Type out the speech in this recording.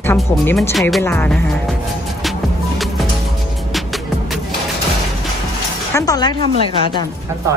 ทำผมนี้มันใช้เวลานะคะ ขั้นตอนแรกทำอะไรคะอาจารย์ ขั้นตอน